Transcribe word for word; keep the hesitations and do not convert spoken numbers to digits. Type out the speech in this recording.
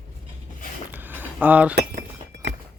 আর।